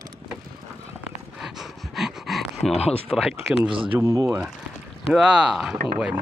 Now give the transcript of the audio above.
Oh, strike ikan jumbo. Wah, woi.